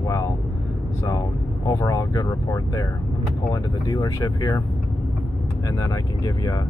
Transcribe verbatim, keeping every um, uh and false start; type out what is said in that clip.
Well. So overall, good report there. Let me pull into the dealership here, and then I can give you a